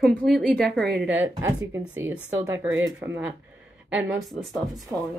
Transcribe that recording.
Completely decorated it. As you can see, it's still decorated from that. And most of the stuff is falling